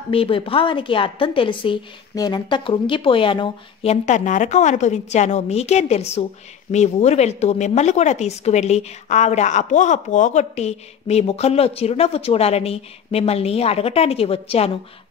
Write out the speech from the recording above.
మీ విభావానికి అర్థం తెలిసి నేనెంత కృంగిపోయానో, ఎంత నరకం అనుభవించానో మీకేం తెలుసు. మీ ఊరు వెళ్తూ మిమ్మల్ని కూడా తీసుకువెళ్ళి ఆవిడ అపోహ పోగొట్టి మీ ముఖంలో చిరునవ్వు చూడాలని మిమ్మల్ని అడగటానికి వచ్చాను.